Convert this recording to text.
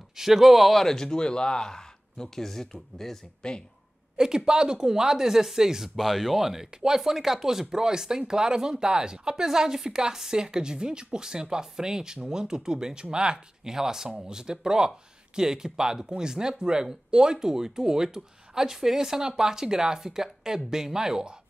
Chegou a hora de duelar no quesito desempenho. Equipado com A16 Bionic, o iPhone 14 Pro está em clara vantagem. Apesar de ficar cerca de 20% à frente no AnTuTu Benchmark em relação ao 11T Pro, que é equipado com Snapdragon 888, a diferença na parte gráfica é bem maior.